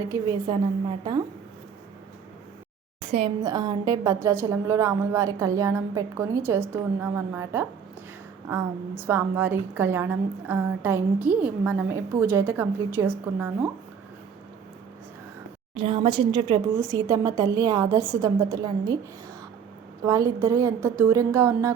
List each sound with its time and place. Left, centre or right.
0.1 s a woman's voice: centre
3.1 s a woman's voice: right; by 7.7 s centre
9.0 s a woman's voice: centre
15.7 s a woman's voice: right
20.1 s a woman's voice: centre